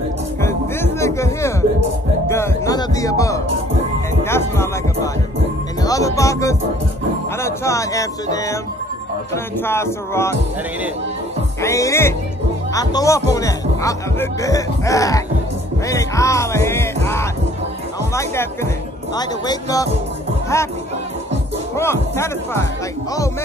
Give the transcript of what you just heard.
Cause this liquor here does none of the above. And that's what I like about it. And the other vodkas, I done tried Amsterdam. I done tried Ciroc. That ain't it. That ain't it. I throw up on that. I don't like that feeling. I like to wake up happy, drunk, satisfied. Like, oh man.